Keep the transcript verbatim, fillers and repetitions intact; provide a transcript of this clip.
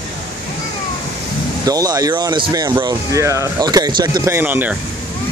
Don't lie, you're honest man, bro. Yeah. Okay, check the paint on there.